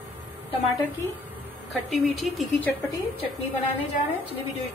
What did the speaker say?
टमाटर की खट्टी मीठी तीखी चटपटी चटनी बनाने जा रहे हैं। चलिए वीडियो।